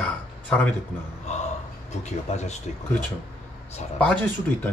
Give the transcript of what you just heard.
야, 사람이 됐구나. 아, 붓기가 빠질 수도 있구나. 그렇죠. 사람. 빠질 수도 있다.